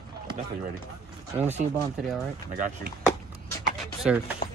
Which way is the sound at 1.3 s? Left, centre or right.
Centre.